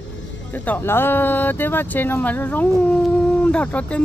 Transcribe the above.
Cái tọ lỡ thế ba trên nó mà nó rong đào cho tên.